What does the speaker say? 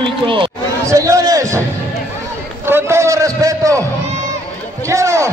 Señores, con todo respeto, quiero.